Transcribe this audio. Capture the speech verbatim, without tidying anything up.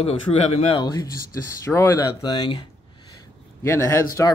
Go true heavy metal. You just destroy that thing. Getting a head start.